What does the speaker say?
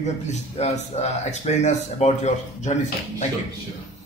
You can please explain us about your journey, sir. Thank you. Sure.